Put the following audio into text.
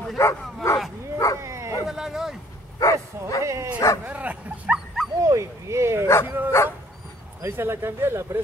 Bien. Eso es. Muy bien. Ahí se la cambié la presa.